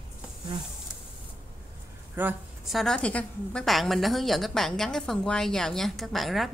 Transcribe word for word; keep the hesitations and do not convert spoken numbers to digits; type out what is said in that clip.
Rồi. Rồi sau đó thì các các bạn, mình đã hướng dẫn các bạn gắn cái phần quai vào nha. Các bạn ráp.